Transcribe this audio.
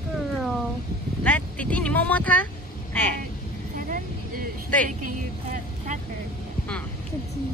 Girl. 来，弟弟，你摸摸它，哎，对。 Can you pet her? 嗯。